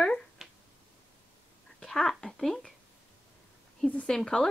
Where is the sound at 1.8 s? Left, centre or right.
Centre.